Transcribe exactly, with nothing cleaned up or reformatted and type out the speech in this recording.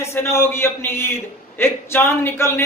से न होगी अपनी ईद, एक चांद निकलने।